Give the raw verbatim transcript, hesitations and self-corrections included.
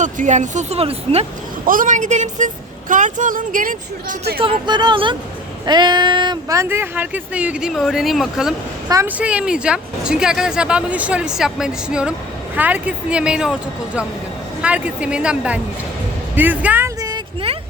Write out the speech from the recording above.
Atıyor yani, sosu var üstünde. O zaman gidelim, siz kartı alın, gelin çıtır tavukları alın. Ee, ben de herkes ne yiyor gideyim öğreneyim bakalım. Ben bir şey yemeyeceğim. Çünkü arkadaşlar ben bugün şöyle bir şey yapmayı düşünüyorum. Herkesin yemeğine ortak olacağım bugün. Herkes yemeğinden ben yiyeceğim. Biz geldik. Ne?